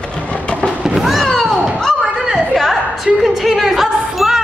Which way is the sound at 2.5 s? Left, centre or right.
Centre.